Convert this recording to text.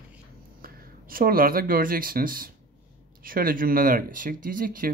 Sorularda göreceksiniz. Şöyle cümleler geçecek. Diyecek ki